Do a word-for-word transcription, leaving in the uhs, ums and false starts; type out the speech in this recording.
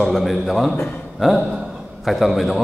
Chorlamaydigan, ha? Qaytarmaydigan.